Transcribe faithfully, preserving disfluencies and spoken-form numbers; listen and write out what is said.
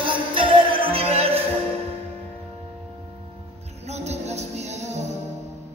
Entero el universo, pero no tengas miedo.